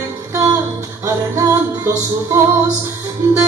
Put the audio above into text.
Cal, anhelando su voz.